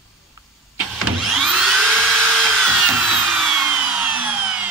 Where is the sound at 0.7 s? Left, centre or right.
Centre.